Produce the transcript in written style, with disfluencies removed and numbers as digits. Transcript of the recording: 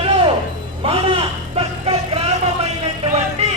మన పక్క గ్రామమైనటువంటి.